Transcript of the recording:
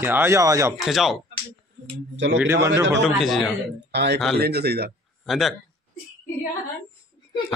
आ जाओ, आ जाओ, खिंचाओ। चलो वीडियो बन रही, फोटो खींची जाओ। हाँ, एक फोटो खींच सही था। हाँ, देख।